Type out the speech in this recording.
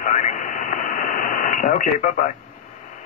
Signing. Okay, bye-bye.